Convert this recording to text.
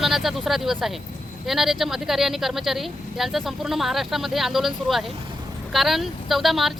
आंदोलनाचा दुसरा दिवस आहे. NRHM अधिकारी आणि कर्मचारी यांचं संपूर्ण महाराष्ट्रामध्ये आंदोलन सुरू आहे, कारण 14 मार्च.